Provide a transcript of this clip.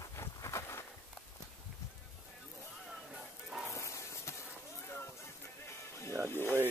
Get out of your way.